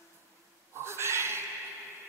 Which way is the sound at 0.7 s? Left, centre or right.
Right.